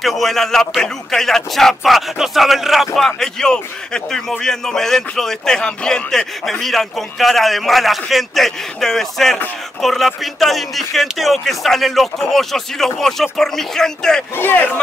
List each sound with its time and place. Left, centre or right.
0.0 s speech: centre
3.0 s speech: centre
14.3 s speech: left